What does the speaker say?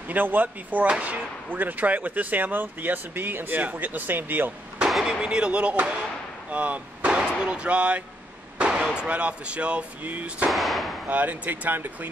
You know what? Before I shoot, we're going to try it with this ammo, the S&B, and see if we're getting the same deal. Maybe we need a little oil. It's a little dry. You know, it's right off the shelf, used. I didn't take time to clean.